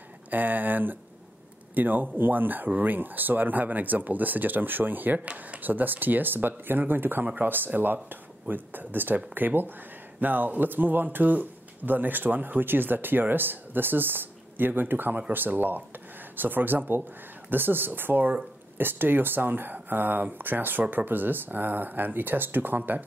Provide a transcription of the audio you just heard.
and one ring. So I don't have an example, this is just I'm showing here. So that's TS, but you're not going to come across a lot with this type of cable. Now let's move on to the next one, which is the TRS. This is, you're going to come across a lot. So for example, this is for stereo sound transfer purposes, and it has two contacts.